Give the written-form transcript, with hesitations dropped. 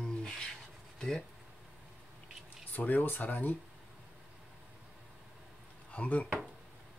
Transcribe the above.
に切って、それを皿に半分。